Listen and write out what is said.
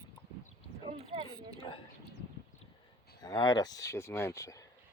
On zerwie. Zaraz się zmęczę.